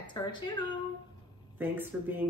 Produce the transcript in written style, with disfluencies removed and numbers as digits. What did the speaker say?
To our channel. Thanks for being